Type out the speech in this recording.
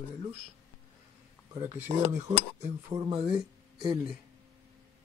La luz para que se vea mejor en forma de L.